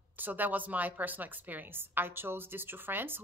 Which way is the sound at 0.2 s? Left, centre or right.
Right.